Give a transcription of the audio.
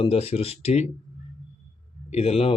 சிருஷ்டி இதெல்லாம்.